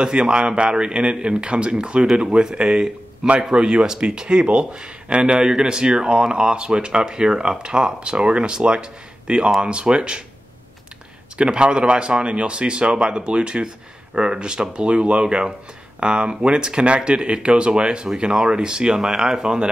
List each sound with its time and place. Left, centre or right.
0.0 s speech: right
11.3 s speech: right